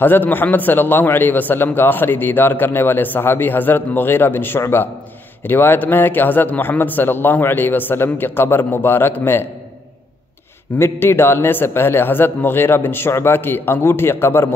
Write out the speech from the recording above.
हज़रत मोहम्मद सल्लल्लाहु अलैहि वसल्लम का आखिरी दीदार करने वाले सहाबी हज़रत मुग़ीरा बिन शुअबा। रिवायत में है कि हज़रत मोहम्मद सल्लल्लाहु अलैहि वसल्लम की कब्र मुबारक में मिट्टी डालने से पहले हज़रत मुग़ीरा बिन शुअबा की अंगूठी कब्र।